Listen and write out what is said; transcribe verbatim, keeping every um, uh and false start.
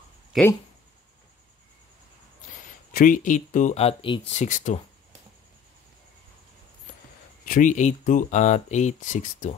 Okay? three eight two at eight six two. three eight two at eight six two.